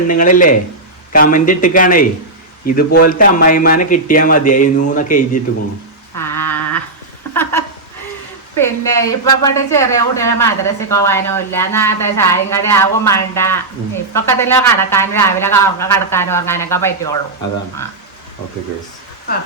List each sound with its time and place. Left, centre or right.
0.1 s speech: centre
6.1 s a sound: centre
8.5 s speech: centre